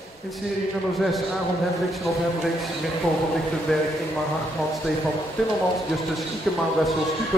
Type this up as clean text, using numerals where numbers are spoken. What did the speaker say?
In serie nummer 6 Aaron Hendriksen of Hendricks, Mirko van Lichtenberg, Ingmar Hartman, Stefan Timmermans, Justus Ikema, Wessel Stupen.